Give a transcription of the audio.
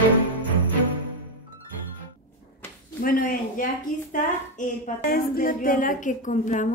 Bueno, ya aquí está el patrón. Es la tela que compramos.